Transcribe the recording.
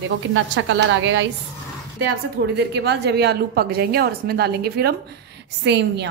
देखो कितना अच्छा कलर आ गया गाइस। आपसे थोड़ी देर के बाद जब ये आलू पक जाएंगे और इसमें डालेंगे फिर हम सेवियां।